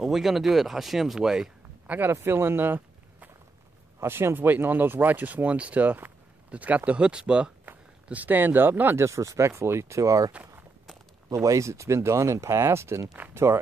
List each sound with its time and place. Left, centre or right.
0.0 s speech: centre
2.1 s speech: right; by 7.5 s centre
7.6 s speech: right
9.0 s speech: right
11.3 s speech: right